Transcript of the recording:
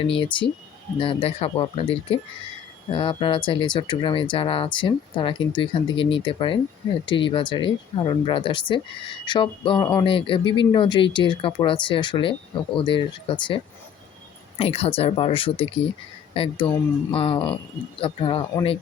নিয়েছি, দেখাবো আপনাদেরকে। আপনারা চাইলে চট্টগ্রামে যারা আছেন তারা কিন্তু এখান থেকে নিতে পারেন। টেরিবাজারে হারুন ব্রাদার্সে সব অনেক বিভিন্ন রেটের কাপড় আছে আসলে ওদের কাছে। 1000-1200 থেকে একদম আপনারা অনেক।